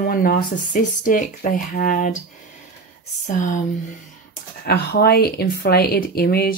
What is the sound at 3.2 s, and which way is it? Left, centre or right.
Speech, left.